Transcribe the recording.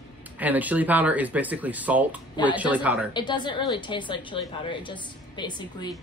And the chili powder is basically salt with chili powder. It doesn't really taste like chili powder. It just basically